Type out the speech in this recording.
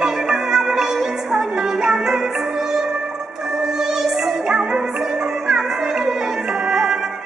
万里隨人知，寄書有聲非。